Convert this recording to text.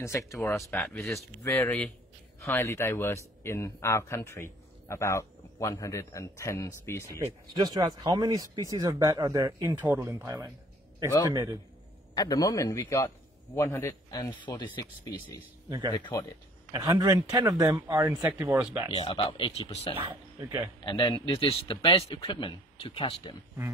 Insectivorous bat, which is very highly diverse in our country, about 110 species. Okay, so just to ask, how many species of bat are there in total in Thailand? Estimated. Well, at the moment, we got 146 species recorded. And 110 of them are insectivorous bats. Yeah, about 80%. Okay. And then this is the best equipment to catch them.